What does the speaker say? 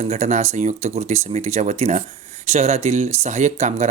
संघटना संयुक्त कृती समितीच्या वतीनं शहरातील सहाय्यक कामगार.